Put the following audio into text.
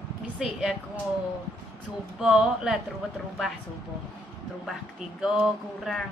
Bisi aku suba lah terubah-terubah suba. Terubah ketiga kurang.